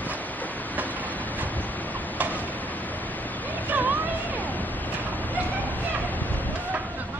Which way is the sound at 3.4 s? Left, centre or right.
Left.